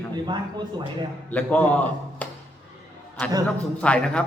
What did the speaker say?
ในบ้านโคตรสวยเลยอะ แล้วก็ อาจจะไม่ต้องสงสัยนะครับ